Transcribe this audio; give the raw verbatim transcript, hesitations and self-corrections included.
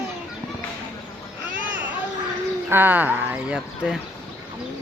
Ah, yaptı.